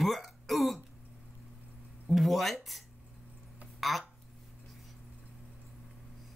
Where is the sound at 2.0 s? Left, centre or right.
Centre.